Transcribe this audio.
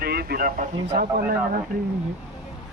ஒரு சாப்பாடுலாம் இங்கே தான் ஃப்ரீ.